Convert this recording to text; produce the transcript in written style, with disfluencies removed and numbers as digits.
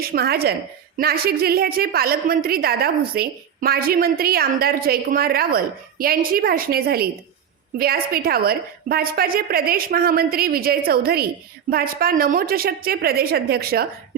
महाजन, नाशिक जिल्ह्याचे पालकमंत्री दादा भुसे, माजी मंत्री आमदार जयकुमार रावल यांची भाषणे झालीत. व्यासपीठावर भाजपाचे प्रदेश महामंत्री विजय चौधरी, भाजपा नमो चषकचे प्रदेश अध्यक्ष.